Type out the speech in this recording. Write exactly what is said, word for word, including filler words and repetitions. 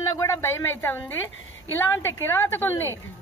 కూడా భయం అయితే ఉంది. ఇలాంటి కిరాతకుల్ని.